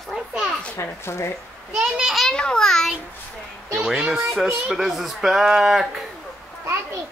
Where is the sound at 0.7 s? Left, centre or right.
Left.